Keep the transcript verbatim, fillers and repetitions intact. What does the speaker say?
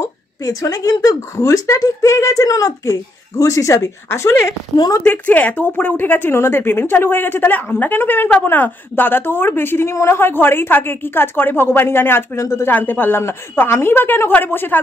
পেছনে কিন্তু ঘুষটা ঠিক পেয়ে গেছে ননদকে, ঘুষ হিসাবে। আসলে ননদ দেখছে এত উপরে উঠে গেছে, ননদের পেমেন্ট চালু হয়ে গেছে, তাহলে আমরা কেন পেমেন্ট পাবো না? দাদা তো ওর বেশি দিনই মনে হয় ঘরেই থাকে, কি কাজ করে ভগবানই জানে, আজ পর্যন্ত তো জানতে পারলাম না, তো আমি বা কেন ঘরে বসে থাকবো?